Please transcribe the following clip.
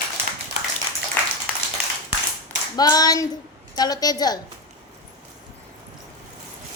બંધ. ચાલો તેજલ.